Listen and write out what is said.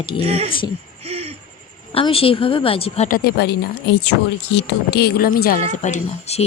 ফাটিয়ে নিচ্ছি। আমি সেইভাবে বাজি ফাটাতে পারি না, এই ছড়কি তুবড়ি এগুলো আমি জ্বালাতে পারি না, সেই।